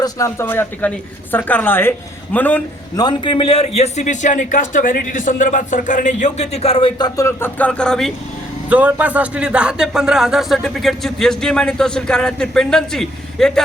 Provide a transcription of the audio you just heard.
प्रश्न आमचा या ठिकाणी सरकारला आहे. म्हणून non creamy layer, SEBC आणि कास्ट व्हॅलिडिटी संदर्भात सरकारने योग्य ती कारवाई तात्काळ करावी. जवळपास असलेली 10 ते 15 हजार सर्टिफिकेटची SDM आणि तहसील कार्यालयातली पेंडन्सी येत्या.